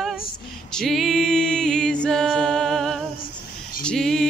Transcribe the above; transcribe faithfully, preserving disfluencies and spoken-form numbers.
Jesus, Jesus.